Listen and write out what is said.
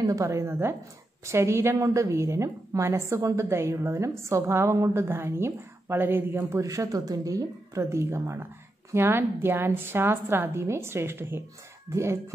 എന്ന് പറയുന്നത് ശരീരം കൊണ്ട് വീരനും മനസ്സുകൊണ്ട് ദയുള്ളവനും സ്വഭാവം കൊണ്ട് ദാനിയും വളരെയധികം പുരുഷത്വത്തിന്റെയും പ്രതീകമാണ്. ജ്ഞാൻ ധ്യാൻ ശാസ്ത്രാദിമേ ശ്രേഷ്ഠ ഹേ.